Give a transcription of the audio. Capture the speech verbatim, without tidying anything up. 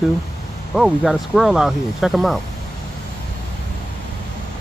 To. Oh, we got a squirrel out here. Check him out.